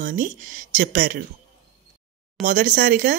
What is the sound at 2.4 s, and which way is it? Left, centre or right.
Speech, right.